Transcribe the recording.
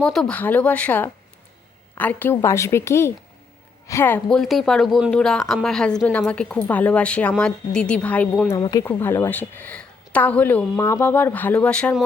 মতো ভালোবাসা আর কেউ বাসবে কি? হ্যাঁ, বলতেই পারো বন্ধুরা, আমার হাজব্যান্ড আমাকে খুব ভালোবাসে, আমার দিদি ভাই বোন আমাকে খুব ভালোবাসে, তাহলেও মা বাবার ভালোবাসার।